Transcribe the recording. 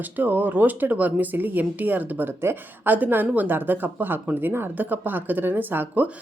ಅಷ್ಟು ರೋಸ್ಟೆಡ್ ವರ್ಮಿಸಿಲಿ MTRದು ಬರುತ್ತೆ, ಅದು ನಾನು ಒಂದು ಅರ್ಧ ಕಪ್ ಹಾಕ್ಕೊಂಡಿದ್ದೀನಿ. ಅರ್ಧ ಕಪ್ ಹಾಕಿದ್ರೇ ಸಾಕು.